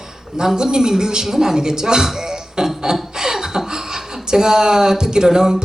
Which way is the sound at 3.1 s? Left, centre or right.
Centre.